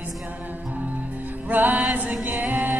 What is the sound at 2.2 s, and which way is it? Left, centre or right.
A capella, right.